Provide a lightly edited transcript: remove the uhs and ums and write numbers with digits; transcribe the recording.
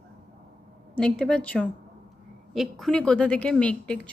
দেখতে পাচ্ছ এক্ষুনি কোথা থেকে মেঘ টেক।